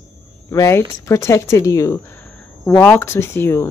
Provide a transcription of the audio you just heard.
right? Protected you, walked with you.